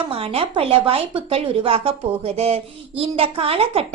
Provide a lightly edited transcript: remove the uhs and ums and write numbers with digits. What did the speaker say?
பல வாய்ப்புகள் உருவாக போகுது. இந்த காலகட்டம்.